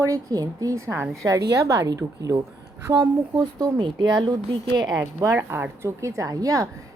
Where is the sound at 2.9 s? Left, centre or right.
Right.